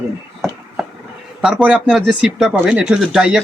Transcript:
তারপরে আপনারা যে ছিপটা পাবেন এটা হচ্ছে ডাইয়া।